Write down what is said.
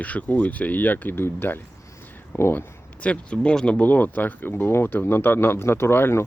Шикуються і як йдуть далі. От. Це б можна було, так би мовити, в натуральну.